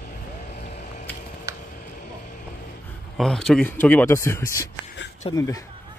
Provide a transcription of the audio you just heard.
아, 저기 맞았어요. 씨. 쳤는데.